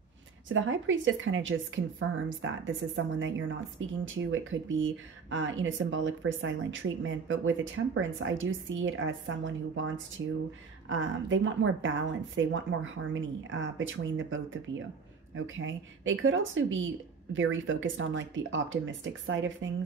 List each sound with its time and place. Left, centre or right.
0.5 s speech: right